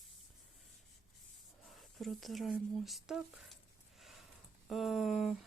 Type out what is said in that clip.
Протираємо ось так.